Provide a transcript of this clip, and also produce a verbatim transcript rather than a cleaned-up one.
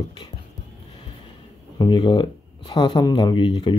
이렇게. 그럼 얘가 사, 삼 나누기 이니까.